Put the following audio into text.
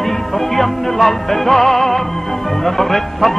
Si sostiene l'albeggiar, una torretta.